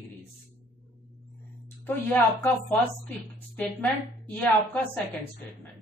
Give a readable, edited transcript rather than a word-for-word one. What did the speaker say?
तो ये आपका फर्स्ट स्टेटमेंट, ये आपका सेकंड स्टेटमेंट।